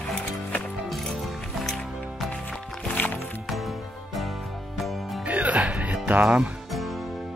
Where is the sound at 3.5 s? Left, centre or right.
Centre.